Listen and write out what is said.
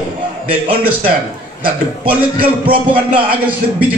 They understand that the political propaganda against the BJP.